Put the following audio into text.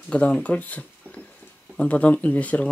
Когда он крутится, он потом инвертировал.